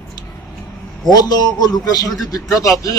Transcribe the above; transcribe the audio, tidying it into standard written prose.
बहुत लोगों को लोकेशन की दिक्कत आती है।